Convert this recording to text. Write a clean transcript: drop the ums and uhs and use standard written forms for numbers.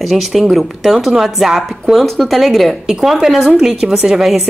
A gente tem grupo tanto no WhatsApp quanto no Telegram. E com apenas um clique você já vai receber